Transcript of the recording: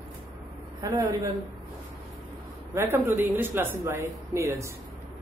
Hello everyone, welcome to the English classes by Neeraj.